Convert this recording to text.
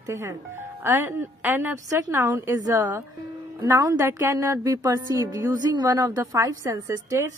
हैं। An abstract noun is a noun that cannot be perceived using one of the five senses, taste,